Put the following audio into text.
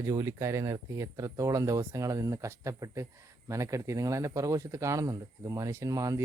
ജോലിക്കാരെ നിർത്തി എത്രത്തോളം ദിവസങ്ങൾ നിന്ന് കഷ്ടപ്പെട്ട് മെനക്കെടുത്തി നിങ്ങളതിന്റെ പുറകുവശത്ത് കാണുന്നുണ്ട്. ഇത് മനുഷ്യൻ മാന്തി.